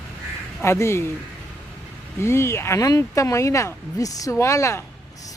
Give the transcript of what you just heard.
అది ఈ అనంతమైన విశ్వాల.